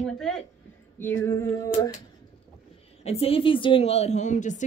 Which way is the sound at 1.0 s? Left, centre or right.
Centre.